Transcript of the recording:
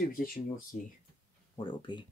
Kitchen, you'll see what it'll be.